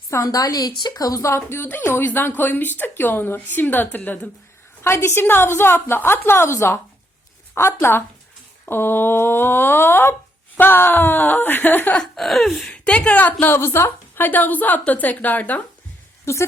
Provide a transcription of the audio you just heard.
Sandalyeye çık, havuza atlıyordun ya, o yüzden koymuştuk ya onu. Şimdi hatırladım. Hadi şimdi havuza atla. Atla havuza. Atla. Hoppa. Tekrar atla havuza. Hadi havuza atla tekrardan. Bu sefer